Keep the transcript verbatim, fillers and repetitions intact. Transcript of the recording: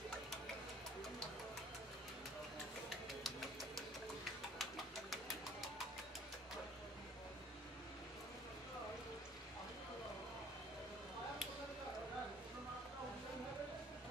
(no speech)